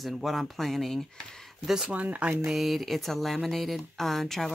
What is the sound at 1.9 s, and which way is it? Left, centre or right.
Speech, right.